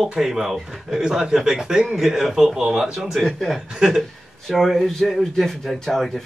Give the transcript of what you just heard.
came out. It was like a big thing at a football match, wasn't it? Yeah. So it was different, entirely different.